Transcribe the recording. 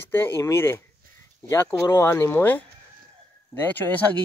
Y mire, ya cobró ánimo, ¿eh? De hecho, esa